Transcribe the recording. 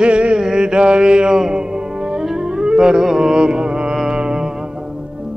دریا برآمد.